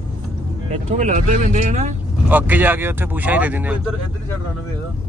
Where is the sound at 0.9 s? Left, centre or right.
Centre.